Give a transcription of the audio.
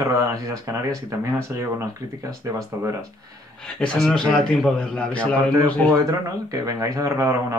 Rodada en las Islas Canarias y también ha salido con unas críticas devastadoras. Esa no nos da tiempo a verla, a ver si la vemos. De Juego de Tronos, que vengáis a rodar alguna.